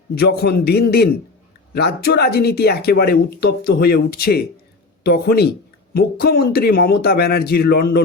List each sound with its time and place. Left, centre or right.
0.1 s speech: left